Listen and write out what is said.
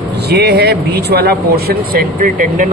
ये है बीच वाला portion, central tendon.